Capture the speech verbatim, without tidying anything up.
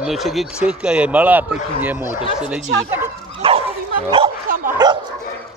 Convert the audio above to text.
No však je křehká, je malá proti němu, tak se nediv. Takovýma rukama.